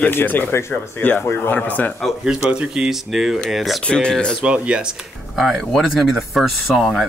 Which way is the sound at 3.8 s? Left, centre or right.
Centre.